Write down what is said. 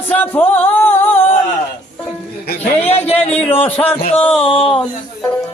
ফল খেয়ে গেলি রসাতল।